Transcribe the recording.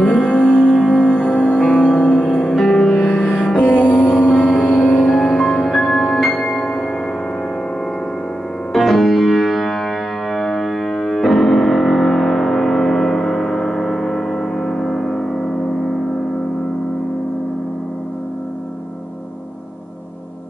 (no speech)